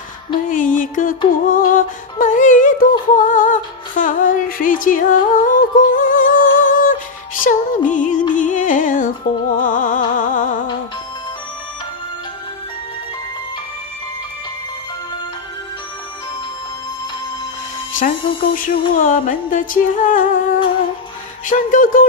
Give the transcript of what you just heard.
每一个果，每一朵花，汗水浇灌生命年华。山沟沟是我们的家，山沟沟。